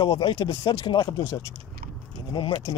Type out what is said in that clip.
وضعيته بالسرج كنا راكب بدون سرج، يعني مو معتمد.